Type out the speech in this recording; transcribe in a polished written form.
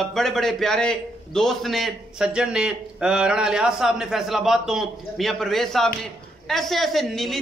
بڑے بڑے پیارے دوست نیں، سجن نیں، رانا الیاس صاحب نیں فیصل آباد توں، میاں پرویز صاحب نیں، ایسے ایسے نیلی۔